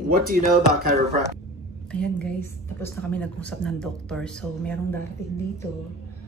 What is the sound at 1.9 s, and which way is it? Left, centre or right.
A woman's voice, centre.